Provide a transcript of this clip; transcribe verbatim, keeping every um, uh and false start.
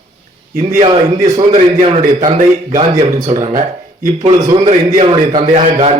India இந்திய சுதந்திர இந்தியாவினுடைய தந்தை காந்தி அப்படின்னு சொல்றாங்க. இப்பொழுது சுதந்திர இந்தியாவினுடைய தந்தையாக காந்தி.